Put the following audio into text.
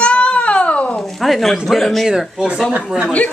Oh! I didn't know what to get him either. Well, some of them are like.